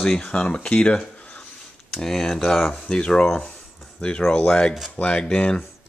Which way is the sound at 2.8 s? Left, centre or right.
Centre.